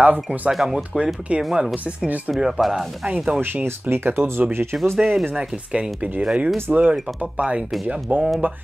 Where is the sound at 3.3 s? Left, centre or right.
Right.